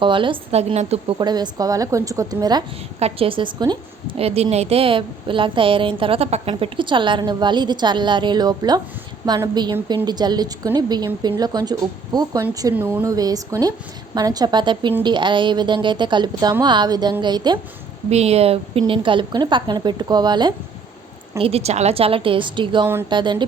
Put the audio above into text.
తగినంత ఉప్పు కూడా వేసుకోవాలి. కొంచెం కొత్తిమీర కట్ చేసేసుకుని దీన్ని అయితే ఇలా తయారైన తర్వాత పక్కన పెట్టుకుని చల్లారనివ్వాలి. ఇది చల్లారే లోపల మనం బియ్యం పిండి జల్లించుకుని బియ్యం పిండిలో కొంచెం ఉప్పు, కొంచెం నూనె వేసుకుని మనం చపాతీ పిండి ఏ విధంగా అయితే కలుపుతామో ఆ విధంగా అయితే పిండిని కలుపుకొని పక్కన పెట్టుకోవాలి. ఇది చాలా చాలా టేస్టీగా ఉంటుందండి.